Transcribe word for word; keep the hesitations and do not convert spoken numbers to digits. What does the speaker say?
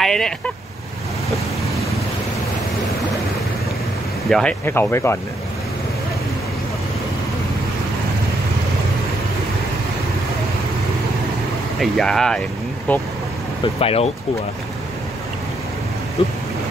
เนี่ย เดี๋ยวให้ให้เขาไปก่อน ไอ้ยาเห็นพวกเปิดไฟแล้วกลัว ปึ๊บ